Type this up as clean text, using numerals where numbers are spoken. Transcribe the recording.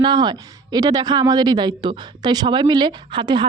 না হয়, এটা দেখা আমাদেরই দায়িত্ব। তাই সবাই মিলে হাতে হাত।